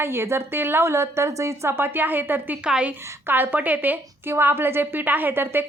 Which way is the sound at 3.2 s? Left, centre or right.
Right.